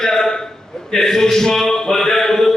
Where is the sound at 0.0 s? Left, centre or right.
Centre.